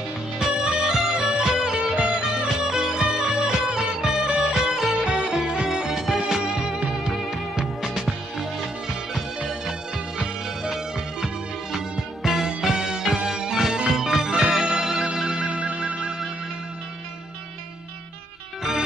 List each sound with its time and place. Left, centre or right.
0.4 s music: centre
11.7 s music: centre
15.4 s music: right